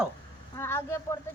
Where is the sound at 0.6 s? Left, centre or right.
Centre.